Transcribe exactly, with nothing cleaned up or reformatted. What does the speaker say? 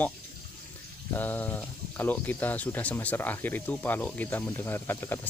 Uh, kalau kita sudah semester akhir itu, kalau kita mendengar kata-kata.